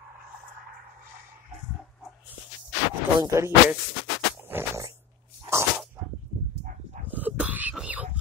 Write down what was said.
It's going good here.